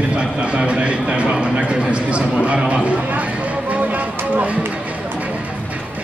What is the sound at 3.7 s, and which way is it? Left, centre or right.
Music, right.